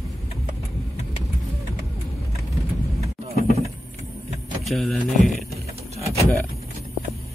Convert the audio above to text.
Jalannya agak.